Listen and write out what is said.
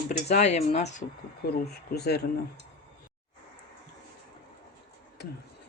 Обрізаємо нашу кукурузку, зерно. Так.